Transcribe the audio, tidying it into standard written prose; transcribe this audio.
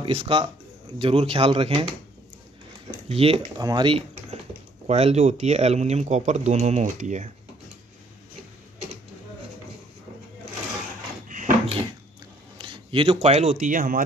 इसका ज़रूर ख्याल रखें। ये हमारी कॉयल जो होती है एल्युमिनियम कॉपर दोनों में होती है। ये जो कॉयल होती है हमारी।